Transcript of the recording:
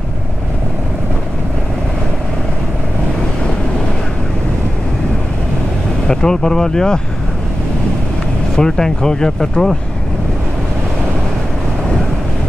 Petrol भरवा लिया, full tank हो गया पेट्रोल।